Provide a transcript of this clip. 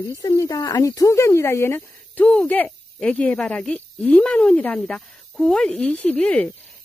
있습니다. 아니 두 개입니다. 얘는 두 개. 애기 해바라기 2만원이랍니다. 9월 20일.